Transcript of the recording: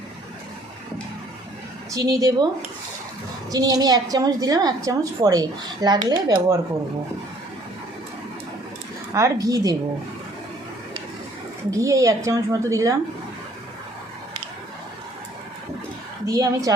চিনি দেব। চিনি আমি 1 চামচ দিলাম, 1 চামচ পরে লাগলে ব্যবহার করব। আর ঘি দেব। ঘি এই 1 চামচ মতো দিলাম। দিয়ে আমি।